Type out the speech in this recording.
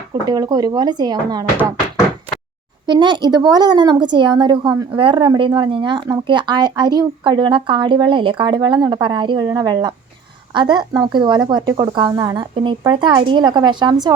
കുട്ടികൾക്കും ഒരുപോലെ ചെയ്യാവുന്നതാണ് കേട്ടോ. പിന്നെ ഇതുപോലെ തന്നെ നമുക്ക് ചെയ്യാവുന്ന ഒരു വേറെ റെമഡി എന്ന് പറഞ്ഞു കഴിഞ്ഞാൽ നമുക്ക് അരി കഴുകണ കാടിവെള്ളം ഇല്ലേ, കാടിവെള്ളം എന്ന് പറയാം, അരി കഴുകണ വെള്ളം, അത് നമുക്കിതുപോലെ പുരട്ടി കൊടുക്കാവുന്നതാണ്. പിന്നെ ഇപ്പോഴത്തെ അരിയിലൊക്കെ വിഷാംശം.